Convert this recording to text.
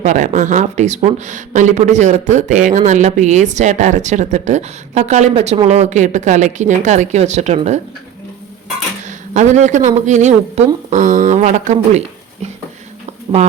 പറയാം. Half teaspoon മല്ലിപ്പൊടി ചേർത്ത് തേങ്ങ നല്ല പേസ്റ്റായിട്ട് അരച്ചെടുത്തിട്ട് തക്കാളിയും പച്ചമുളകൊക്കെ ഇട്ട് കലക്കി ഞാൻ കറിക്ക് വെച്ചിട്ടുണ്ട്. അതിലേക്ക് നമുക്കിനി ഉപ്പും വടക്കംപുളി.